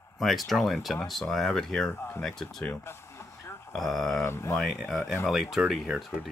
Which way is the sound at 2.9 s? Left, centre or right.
Left.